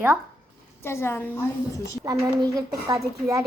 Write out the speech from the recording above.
짜잔. 아이도 조심. 라면 익을 때까지 기다리.